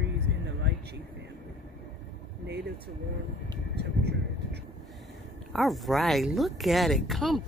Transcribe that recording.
Trees in the lychee family, native to warm temperature. All right, look at it. Come